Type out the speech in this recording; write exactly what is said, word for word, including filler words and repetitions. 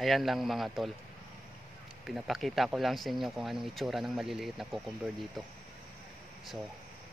Ayan lang mga tol. Pinapakita ko lang sa inyo kung anong itsura ng maliliit na cucumber dito. So,